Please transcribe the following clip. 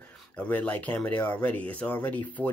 a red light camera there already. It's already 40.